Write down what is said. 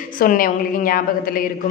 சொன்னேன், உங்களுக்கு ஞாபகத்தில் இருக்கும்.